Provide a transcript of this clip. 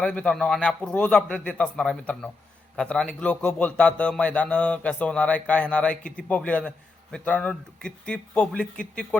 आहे मित्रांनो. आणि आपण रोज अपडेट देत असणार आहे मित्रांनो. का तर आणि लोक बोलतात मैदान कसं होणार आहे, काय होणार आहे, किती पब्लिक. मित्रांनो, किती पब्लिक, किती.